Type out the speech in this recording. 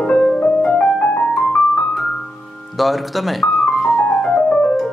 Dórico também.